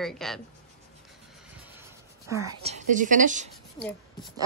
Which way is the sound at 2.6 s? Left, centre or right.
Right.